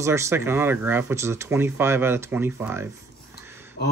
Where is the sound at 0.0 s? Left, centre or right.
Centre.